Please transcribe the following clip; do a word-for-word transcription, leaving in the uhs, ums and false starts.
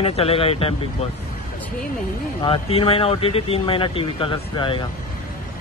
चलेगा ये time big boss. छह महीने? हाँ, तीन महीना O T T, तीन महीना T V, colours पे आएगा।